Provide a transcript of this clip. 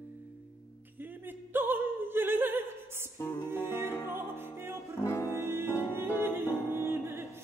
Chi mi toglie le respiro e opprime.